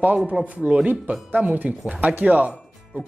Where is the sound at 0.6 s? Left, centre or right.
Right.